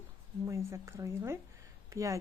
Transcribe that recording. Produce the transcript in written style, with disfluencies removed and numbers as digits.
Ми закрили 5.